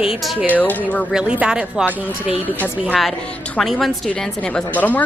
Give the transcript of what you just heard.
Day two, we were really bad at vlogging today because we had 21 students and it was a little more